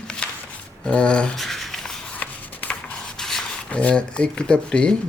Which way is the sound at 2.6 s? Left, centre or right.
Left.